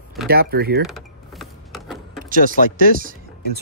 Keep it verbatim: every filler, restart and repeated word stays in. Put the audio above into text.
adapter here, just like this.